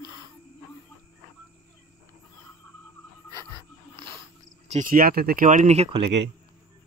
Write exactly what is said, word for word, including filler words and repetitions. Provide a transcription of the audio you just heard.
चिचियात है तो केवाड़ी नहीं खोले के।